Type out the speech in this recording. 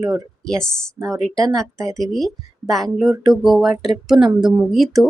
S, ನಾವು return ಆಗ್ತಾ ಇದ್ದೀವಿ. ಬ್ಯಾಂಗ್ಳೂರ್ ಟು ಗೋವಾ ಟ್ರಿಪ್ ನಮ್ಮದು ಮುಗೀತು.